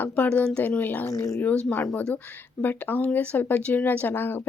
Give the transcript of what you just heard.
ಆಗಬಾರ್ದು ಅಂತೇನೂ ಇಲ್ಲ, ನೀವು ಯೂಸ್ ಮಾಡ್ಬೋದು. ಬಟ್ ಅವನಿಗೆ ಸ್ವಲ್ಪ ಜೀರ್ಣ ಚೆನ್ನಾಗಿ.